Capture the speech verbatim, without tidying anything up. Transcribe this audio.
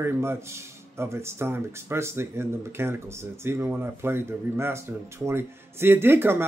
Much of its time, especially in the mechanical sense. Even when I played the remaster in twenty... See, it did come out.